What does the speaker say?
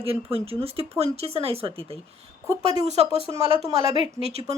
फोनची नुसती फोनचीच नाही स्वातीताई, खूप दिवसापासून मला तुम्हाला भेटण्याची पण.